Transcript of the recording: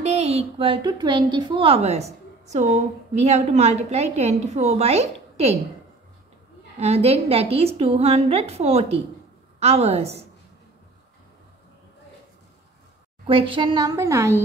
Day equal to 24 hours. So we have to multiply 24 by 10. Then that is 240 hours. Question number 9.